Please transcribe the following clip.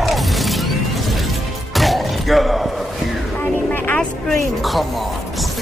Get out of here. Buy me my ice cream. Come on.